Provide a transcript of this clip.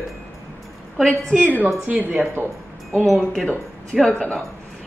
これチーズのチーズやと思うけど違うかな。